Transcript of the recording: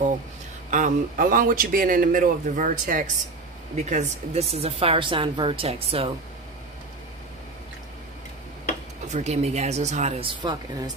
Along with you being in the middle of the vertex, because this is a fire sign vertex, so forgive me, guys, it's hot as fuck in this.